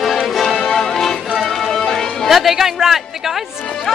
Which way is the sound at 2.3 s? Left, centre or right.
Centre.